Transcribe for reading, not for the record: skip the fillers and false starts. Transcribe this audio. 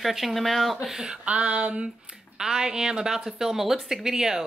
Stretching them out. I am about to film a lipstick video.